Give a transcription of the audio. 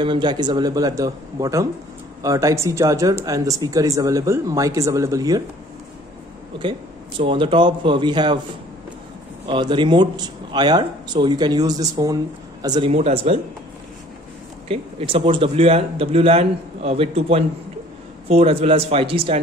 mm jack is available at the bottom. Type C charger and the speaker is available. Mic is available here. Okay, so on the top we have the remote IR, so you can use this phone as a remote as well. Okay, it supports WLAN with 2.4 as well as 5G.